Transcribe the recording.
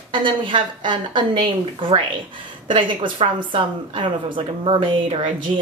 And then we have an unnamed gray that I think was from some, I don't know if it was like a mermaid or a